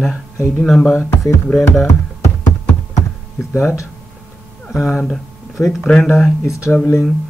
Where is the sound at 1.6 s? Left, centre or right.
Left.